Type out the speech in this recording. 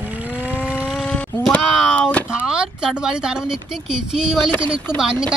वाह थार, थर्ड वाली थार में देखते हैं कैसी है ये वाली। चलो इसको बाहर निकाल।